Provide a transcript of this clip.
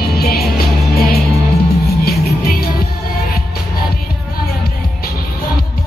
Can't. You can be the lover, I'll be the rider, babe.